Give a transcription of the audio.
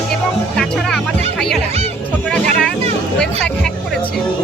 এবং তাছাড়া আমাদের ভাইয়ারা, ছোটরা যারা ওয়েবসাইট হ্যাক করেছে।